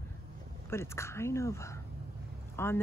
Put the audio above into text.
But it's kind of on